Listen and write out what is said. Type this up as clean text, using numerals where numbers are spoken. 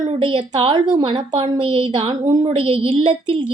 தாழ்வு மனப்பான்மையை தான் உன்னுடைய இல்லத்தில்.